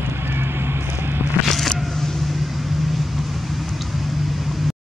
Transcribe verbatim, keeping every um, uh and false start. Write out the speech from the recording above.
(no speech)